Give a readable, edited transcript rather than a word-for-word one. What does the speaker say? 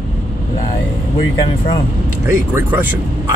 Like, where are you coming from? Hey, great question.